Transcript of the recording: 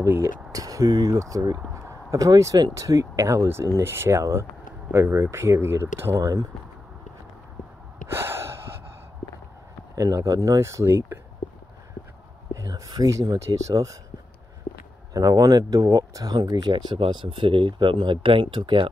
Probably 2 or 3. I probably spent 2 hours in the shower over a period of time. And I got no sleep. And I'm freezing my tits off. And I wanted to walk to Hungry Jack's to buy some food, but my bank took out